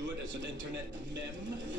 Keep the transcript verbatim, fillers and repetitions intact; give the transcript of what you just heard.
Do it as an internet meme.